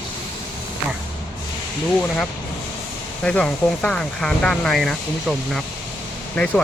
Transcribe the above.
อ่ะ ดูนะครับ ในส่วนของโครงสร้างคานด้านในนะคุณผู้ชมนะครับ ในส่วน